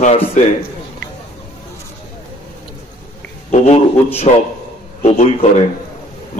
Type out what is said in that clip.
আসছে, প্রভুর উৎসব প্রভুই করেন।